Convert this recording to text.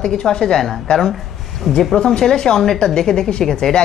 কিছু আসে যায় না, কারণ যে প্রথম ছেলে সে অন্যেরটা দেখে দেখে শিখেছে। এটা।